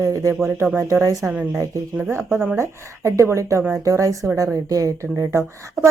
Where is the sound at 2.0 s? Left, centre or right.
Right.